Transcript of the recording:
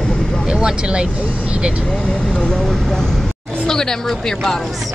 They want to, like, eat it. Look at them root beer bottles.